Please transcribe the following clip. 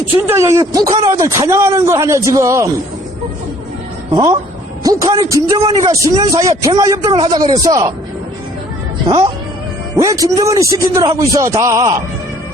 진짜 여기 북한 아들 찬양하는 거 아니야 지금? 어? 북한이 김정은이가 10년 사이에 평화협정을 하자 그랬어. 어? 왜 김정은이 시킨 대로 하고 있어 다?